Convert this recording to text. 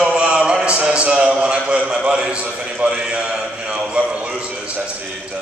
Ronnie says when I play with my buddies, if anybody, you know, whoever loses has to eat.